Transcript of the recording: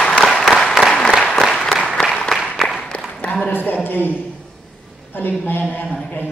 काङ्ग्रेसका केही अलिक नयाँ नयाँ भनेका।